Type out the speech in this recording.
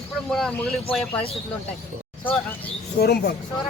ఇప్పుడు మునిగిపోయే పరిస్థితులు ఉంటాయి. So showroom.